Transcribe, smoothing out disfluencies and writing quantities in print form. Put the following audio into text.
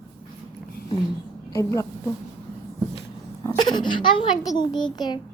Ay, black to. I'm hunting digger.